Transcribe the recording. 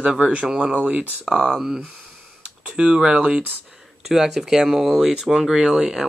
The version 1 elites, 2 red elites, 2 active camo elites, 1 green elite, and